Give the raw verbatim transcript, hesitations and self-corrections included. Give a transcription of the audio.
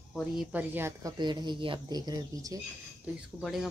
और ये परिजात का पेड़ है, ये आप देख रहे हो पीछे, तो इसको बड़े।